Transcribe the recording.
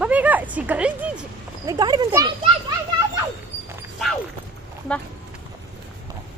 ಬೇಗ ಗಲೀಜು ಗಾಡಿ ಬಂತಲ್ಲ, ಬಾ.